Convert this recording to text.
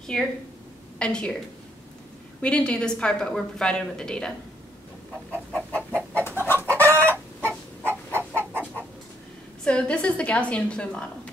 Here and here. We didn't do this part, but we're provided with the data. So this is the Gaussian plume model.